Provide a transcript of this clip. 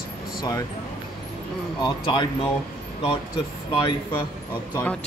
So I don't more like the flavour. I don't.